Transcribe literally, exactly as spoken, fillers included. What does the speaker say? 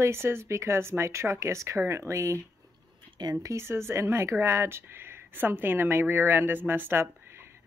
Places because my truck is currently in pieces in my garage. Something in my rear end is messed up.